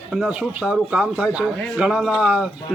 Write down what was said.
એમના ખૂબ સારું કામ થાય છે. ઘણાના.